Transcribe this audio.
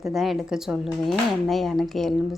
தான் எடுக்க சொல்லுவேன். ஏன்னா எனக்கு எலும்பு.